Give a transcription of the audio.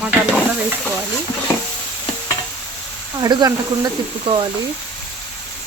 టమాటాలు కూడా వేసుకోవాలి. అడుగంటకుండా తిప్పుకోవాలి.